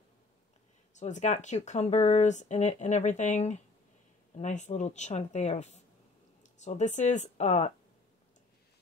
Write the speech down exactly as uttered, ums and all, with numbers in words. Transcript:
So it's got cucumbers in it and everything. A nice little chunk there. So this is uh,